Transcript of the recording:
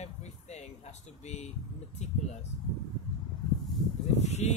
Everything has to be meticulous. Because if she